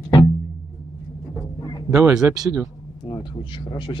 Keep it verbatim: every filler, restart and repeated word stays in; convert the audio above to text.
Давай, запись идет. Ну, это очень хорошо.